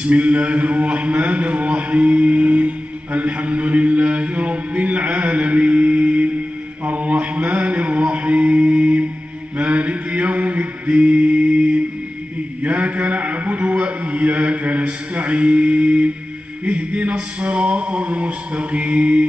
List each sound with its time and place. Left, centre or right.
0.0 s a man's voice: right
6.8 s mantra: right
12.6 s a sound: right